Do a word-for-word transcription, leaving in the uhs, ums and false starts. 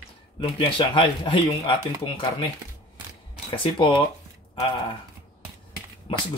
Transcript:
Lumpiang Shanghai ay yung ating pong karne. Kasi po, ah, mas